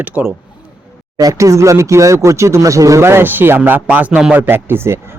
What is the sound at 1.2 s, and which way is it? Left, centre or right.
A man's voice, right.